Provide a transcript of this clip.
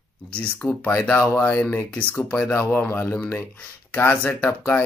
जिसको पैदा हुआ है नहीं, किसको पैदा हुआ मालूम नहीं, कहाँ से टपका।